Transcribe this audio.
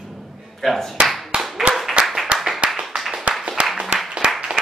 Grazie.